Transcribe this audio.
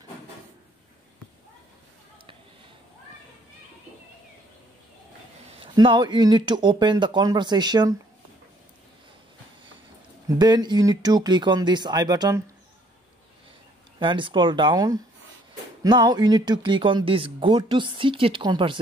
Now you need to open the conversation. Then you need to click on this I button and scroll down. Now you need to click on this go to secret conversation.